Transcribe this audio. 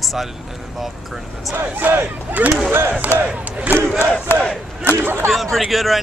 Excited and involved in current events. USA! USA! USA! Feeling pretty good right